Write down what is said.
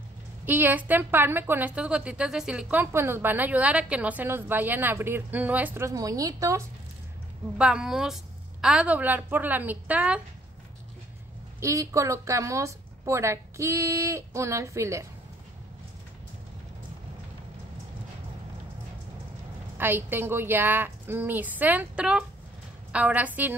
Y este empalme con estas gotitas de silicón pues nos van a ayudar a que no se nos vayan a abrir nuestros moñitos. Vamos a doblar por la mitad y colocamos por aquí un alfiler. Ahí tengo ya mi centro. Ahora sí,